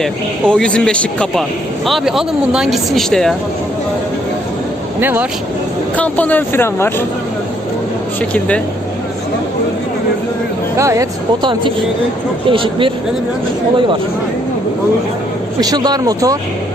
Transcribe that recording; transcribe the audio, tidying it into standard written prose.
O 125'lik kapağı. Abi alın bundan gitsin işte ya. Ne var? Kampan ön fren var. Bu şekilde. Gayet otantik, değişik bir olayı var. Işıldar motor.